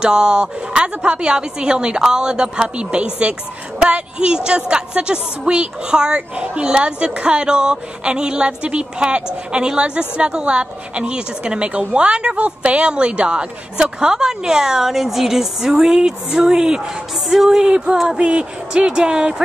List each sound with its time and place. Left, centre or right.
0.0 s a woman's voice: centre
17.6 s a woman's voice: centre